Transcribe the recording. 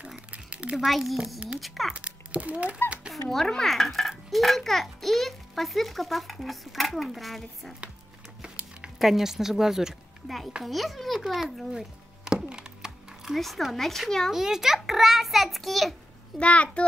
Два яичка, форма и посыпка по вкусу, как вам нравится. Конечно же, глазурь. Да, и, конечно же, глазурь. Ну что, начнем. И еще красочки. Да,